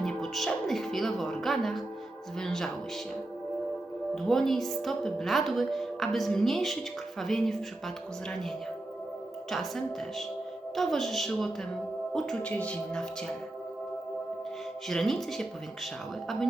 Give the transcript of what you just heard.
Niepotrzebnych chwilowo organach zwężały się. Dłonie i stopy bladły, aby zmniejszyć krwawienie w przypadku zranienia. Czasem też towarzyszyło temu uczucie zimna w ciele. Źrenice się powiększały, aby